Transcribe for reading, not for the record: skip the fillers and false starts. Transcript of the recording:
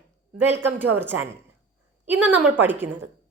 Welcome to our channel. ഇന്ന് നമ്മൾ പഠിക്കുന്നത്